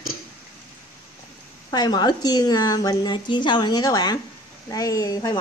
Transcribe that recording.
Khoai mỡ chiên mình chiên xong rồi nha các bạn. Đây khoai mỡ.